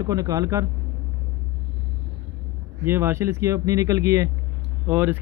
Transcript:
को निकाल कर ये वाशिल इसकी अपनी निकल गई है और।